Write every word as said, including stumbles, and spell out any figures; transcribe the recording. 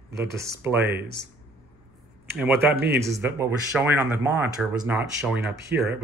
the displays. And what that means is that what was showing on the monitor was not showing up here. It